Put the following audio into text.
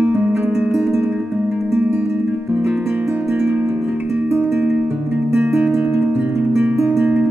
(no speech)